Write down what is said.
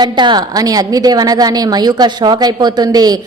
అంట అని అగ్నిదేవ్ అనగానే మయూక షాక్ అయిపోతుంది.